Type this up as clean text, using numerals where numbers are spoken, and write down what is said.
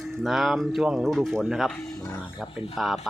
น้ำช่วงฤดูฝนนะครับมาครับเป็นป่า